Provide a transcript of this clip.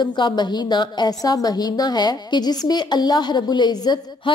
का महीना ऐसा महीना है कि जिसमें अल्लाह रब्बुल इज़्ज़त हर